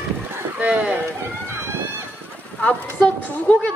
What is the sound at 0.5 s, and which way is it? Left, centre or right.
Speech, right.